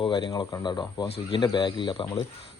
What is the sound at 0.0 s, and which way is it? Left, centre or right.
Speech, centre.